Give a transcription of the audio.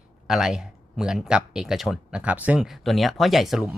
อะไรเหมือนกับเอกชนนะครับ ซึ่งตัวนี้พ่อใหญ่สรุป